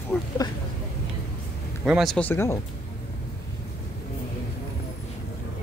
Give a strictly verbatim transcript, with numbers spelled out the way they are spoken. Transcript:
Where am I supposed to go?